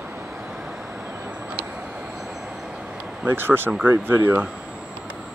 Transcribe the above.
Makes for some great video.